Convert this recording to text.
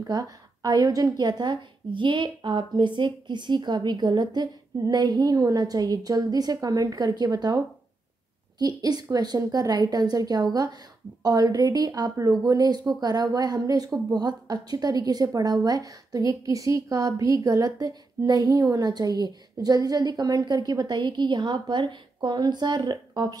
का आयोजन किया था। ये आप में से किसी का भी गलत नहीं होना चाहिए। जल्दी से कमेंट करके बताओ कि इस क्वेश्चन का राइट आंसर क्या होगा। ऑलरेडी आप लोगों ने इसको करा हुआ है, हमने इसको बहुत अच्छी तरीके से पढ़ा हुआ है, तो ये किसी का भी गलत नहीं होना चाहिए। जल्दी जल्दी कमेंट करके बताइए कि यहाँ पर कौन सा ऑप्शन।